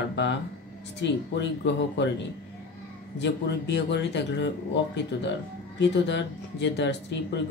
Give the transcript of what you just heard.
বা স্ত্রী পরিগ্রহ করেনি, যে পুরুষ বিয়ে করেনি তাকে অকৃতদার। কৃতদার যে তার স্ত্রী পরিগ্রহ।